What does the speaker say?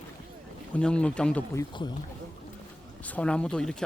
원형극장도 보이고요. 소나무도 이렇게.